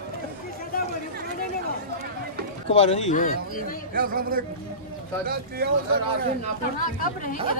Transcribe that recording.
एक बार ही हो। कब रहेंगे?